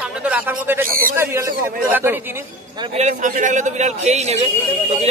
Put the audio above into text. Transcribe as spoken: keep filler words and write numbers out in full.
সামনে তো রাখার মতো এটা জিনিস না, বিড়ালের থেকে দূরে রাখারই জিনিস, কারণ বিড়ালের সামনে রাখলে তো বিড়াল খেয়েই নেবে। তো।